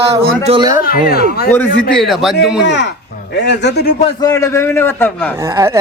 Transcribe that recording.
অঞ্চলের পরিস্থিতি এটা বাধ্যমূলক। যতটুকু পয়সা এটা বেমিনে করতাম না।